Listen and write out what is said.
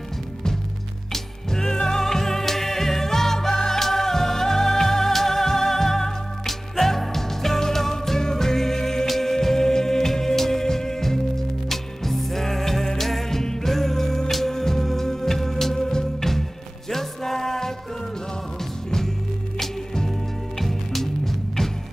Lonely lover, left alone to weep, sad and blue, just like a lost sheep.